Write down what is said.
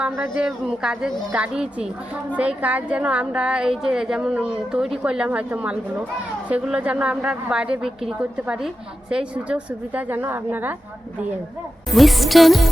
আমরা যে কাজে দাঁড়িয়েছি সেই কাজ যেন আমরা এই যে যেমন তৈরি করলাম হয়তো মালগুলো, সেগুলো যেন আমরা বাইরে বিক্রি করতে পারি, সেই সুযোগ সুবিধা যেন আপনারা দিয়ে। ওয়েস্টার্ন।